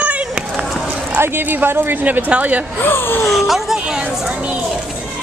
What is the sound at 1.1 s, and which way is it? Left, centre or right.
Speech, right.